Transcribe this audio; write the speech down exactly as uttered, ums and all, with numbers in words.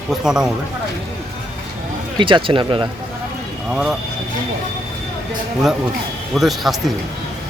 Post-mortem হবে। কি চাচ্ছেন আপনারা? আমরা ওনা- ও- ওদের শাস্তি চাই।